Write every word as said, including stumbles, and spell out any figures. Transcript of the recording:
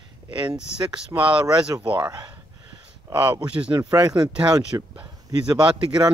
In Six Mile Reservoir, uh, which is in Franklin Township. He's about to get on.